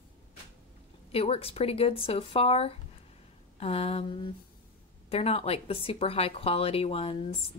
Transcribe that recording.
It works pretty good so far. They're not like the super high quality ones.